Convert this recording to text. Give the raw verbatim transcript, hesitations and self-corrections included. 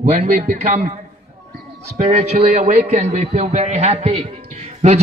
When we become spiritually awakened, we feel very happy. Raw.